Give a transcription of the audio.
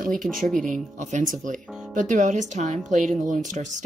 Contributing offensively. But throughout his time played in the Lone Star State,